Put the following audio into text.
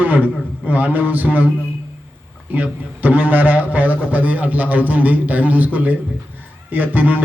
ఉన్నాడు. మేము ఆడనే కూర్చున్నాం. ఇక 9:30 9:45 అట్లా అవుతుంది, టైం చూసుకోలే. ఇక తినుండే.